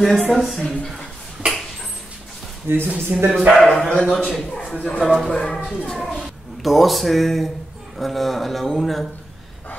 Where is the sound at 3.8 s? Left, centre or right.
Centre.